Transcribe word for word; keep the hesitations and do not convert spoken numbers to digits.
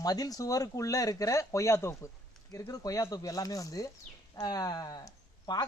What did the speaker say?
மதில் சுவருக்குள்ள இருக்கிற கொய்யாத்தோப்பு, இங்க இருக்கிற கொய்யாத்தோப்பு எல்லாமே வந்து பார்க்க.